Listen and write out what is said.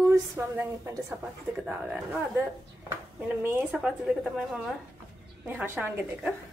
මම දැන් ඉක්මනට සපත්තු දෙක දාගන්නවා. අද මෙන්න මේ සපත්තු දෙක තමයි මම මේ හෂාන්ගේ දෙක.